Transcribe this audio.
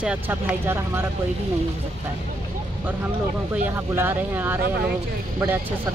से अच्छा भाईचारा हमारा कोई भी नहीं हो सकता है। और हम लोगों को यहाँ बुला रहे हैं, आ रहे हैं लोग बड़े अच्छे।